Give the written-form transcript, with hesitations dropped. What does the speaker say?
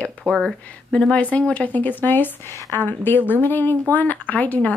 Pore minimizing, which I think is nice. The illuminating one, I do not